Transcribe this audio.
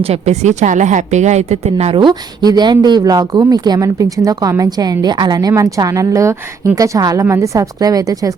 చెప్పేసి చాలా హ్యాపీగా అయితే తిన్నారు. ఇదే అండి ఈ వ్లాగు. మీకు ఏమనిపించిందో కామెంట్ చేయండి. అలానే మన ఛానల్ ఇంకా చాలా మంది సబ్స్క్రైబ్ అయితే.